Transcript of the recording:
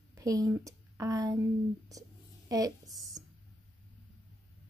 Paint, and it's